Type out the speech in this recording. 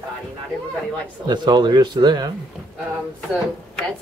Not everybody likes That's all there is to that. So that's.